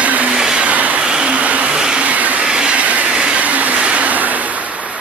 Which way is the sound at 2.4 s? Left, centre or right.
Right.